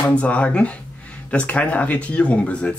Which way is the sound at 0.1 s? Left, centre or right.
Left.